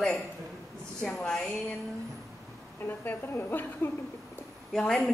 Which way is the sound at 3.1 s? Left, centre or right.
Left.